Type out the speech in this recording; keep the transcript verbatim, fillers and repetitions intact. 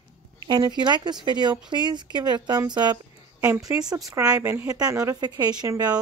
And if you like this video, please give it a thumbs up and please subscribe and hit that notification bell.